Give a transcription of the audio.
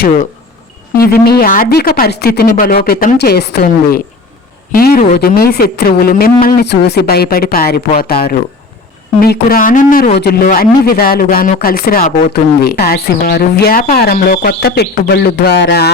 ఇది మీ ఆర్థిక పరిస్థితిని బలోపేతం చేస్తుంది. ఈ రోజు మీ శత్రువులు మిమ్మల్ని చూసి భయపడి పారిపోతారు. మీకు రానున్న రోజుల్లో అన్ని విధాలుగాను కలిసి రాబోతుంది. రాశివారు వ్యాపారంలో కొత్త పెట్టుబడుల ద్వారా